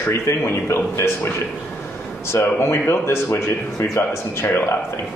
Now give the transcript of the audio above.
Tree thing when you build this widget. So when we build this widget, we've got this MaterialApp thing.